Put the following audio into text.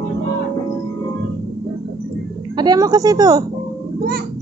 Ada yang mau ke situ?